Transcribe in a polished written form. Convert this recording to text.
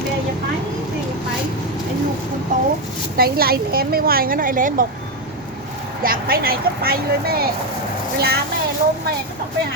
แม่อย่าไปแม่อย่าไปไอ้ลูกคนโตแต่ไอ้แหลมไม่ไหวงั้นไอ้แหลมบอก อยากไปไหนก็ไปเลยแม่ เวลาแม่ล้มแม่ก็ต้องไปหา